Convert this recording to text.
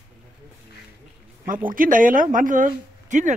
มาปลูกกินได้แล้ว มันก็กิน